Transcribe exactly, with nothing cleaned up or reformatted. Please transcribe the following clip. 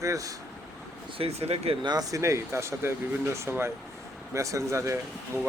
সেই ছেলেকে না চিনেই তার সাথে বিভিন্ন সময় মেসেঞ্জারে, মোবাইল।